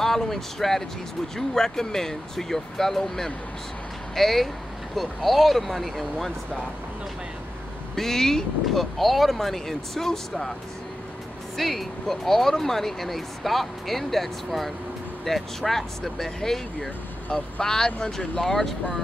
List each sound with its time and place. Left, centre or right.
0.0 s speech: centre
7.9 s speech: centre
8.7 s speech: centre
11.5 s speech: centre
17.3 s speech: left
18.4 s speech: centre